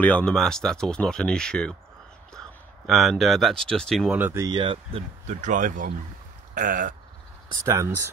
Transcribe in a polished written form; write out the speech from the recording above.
On the mast, that's also not an issue. And that's just in one of the Driveon stands.